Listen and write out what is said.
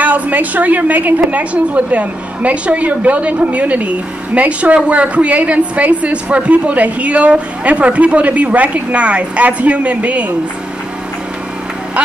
Make sure you're making connections with them. Make sure you're building community. Make sure we're creating spaces for people to heal and for people to be recognized as human beings.